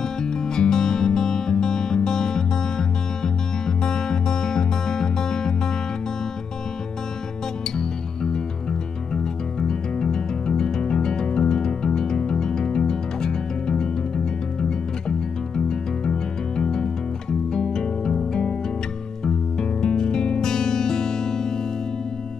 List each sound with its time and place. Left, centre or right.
0.0 s music: centre
7.8 s music: centre